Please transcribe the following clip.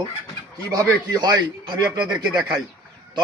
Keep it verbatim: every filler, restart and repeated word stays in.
কিভাবে কি হয় আমি আপনাদেরকে দেখাই।